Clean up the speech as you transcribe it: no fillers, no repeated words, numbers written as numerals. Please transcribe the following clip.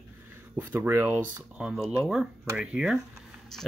With the rails on the lower right here.